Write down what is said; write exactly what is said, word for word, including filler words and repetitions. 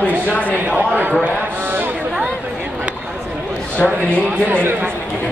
Signing autographs starting in the eighth inning.